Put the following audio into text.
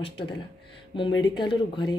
କଷ୍ଟ ଦେଲା। ମୁଁ ମେଡ଼ିକାଲରୁ ଘରେ।